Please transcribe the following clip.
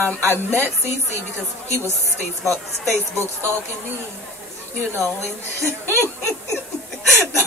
I met CC because he was Facebook stalking me, you know. And